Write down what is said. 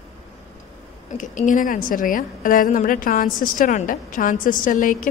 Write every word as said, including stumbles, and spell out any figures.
Okay, ഇങ്ങനെ consider ചെയ്യുക. അതായത് നമ്മുടെ ട്രാൻസിസ്റ്റർ ഉണ്ട്, ട്രാൻസിസ്റ്ററിലേക്ക്.